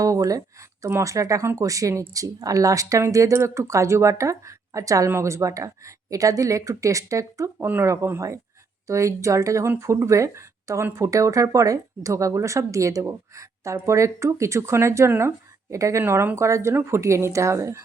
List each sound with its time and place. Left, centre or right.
0.0 s speech: right